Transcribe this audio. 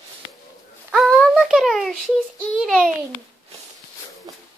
Oh, look at her. She's eating.